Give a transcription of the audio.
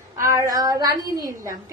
আর রানী নিয়ে নিলাম।